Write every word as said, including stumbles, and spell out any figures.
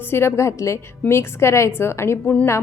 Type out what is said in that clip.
Syrup घातले, mix करायचं आणि पुन्हा.